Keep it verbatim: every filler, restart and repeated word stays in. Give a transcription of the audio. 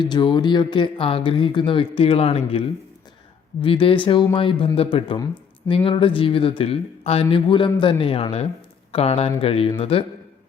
ജോലിയൊക്കെ ആഗ്രഹിക്കുന്ന വ്യക്തികളാണെങ്കിൽ വിദേശവുമായി ബന്ധപ്പെട്ടും നിങ്ങളുടെ ജീവിതത്തിൽ അനുകൂലം തന്നെയാണ് കാണാൻ കഴിയുന്നത്.